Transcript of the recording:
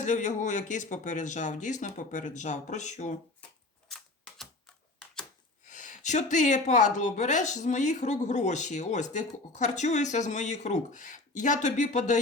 Його якийсь попереджав, дійсно попереджав. Про що? Що ти, падло, береш з моїх рук гроші. Ось, ти харчуєшся з моїх рук. Я тобі подаю.